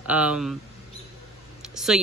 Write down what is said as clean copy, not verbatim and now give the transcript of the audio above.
So.